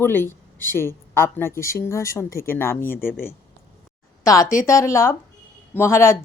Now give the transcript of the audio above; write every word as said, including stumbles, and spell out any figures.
বলেই সে আপনাকে সিংহাসন থেকে নামিয়ে দেবে। তাতে তার লাভ। মহারাজ।